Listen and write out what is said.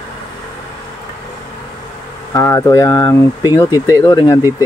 Tu yang pink tu, titik tu dengan titik.